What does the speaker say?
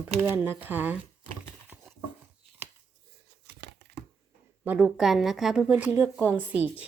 เพื่อนนะคะ มาดูกันนะคะเพื่อนๆที่เลือกกองสี